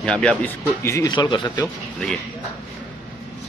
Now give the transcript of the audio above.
यहाँ भी आप इसको इजी इंस्टॉल कर सकते हो। देखिए।